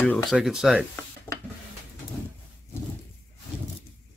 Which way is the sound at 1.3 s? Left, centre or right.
Centre.